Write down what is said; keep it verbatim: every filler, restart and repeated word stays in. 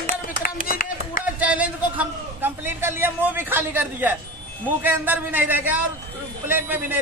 विक्रम जी ने पूरा चैलेंज को कंप्लीट कर लिया, मुंह भी खाली कर दिया, मुंह के अंदर भी नहीं रह गया और प्लेट में भी नहीं।